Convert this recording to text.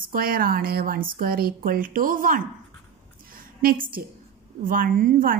Square ആണ്. 1 square equal to 1. Next 1 1.